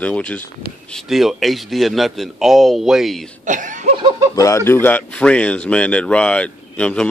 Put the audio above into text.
Which is still HD or nothing, always. But I do got friends, man, that ride, you know what I'm talking